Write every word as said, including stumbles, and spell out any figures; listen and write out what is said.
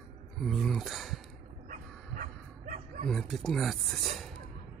Минут на пятнадцать.